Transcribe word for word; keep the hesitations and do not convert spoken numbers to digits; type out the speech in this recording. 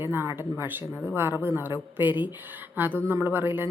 നാടൻ ഭാഷയാണത്. വറവ് എന്ന് പറയുക. ഉപ്പേരി അതൊന്നും നമ്മൾ പറയില്ല.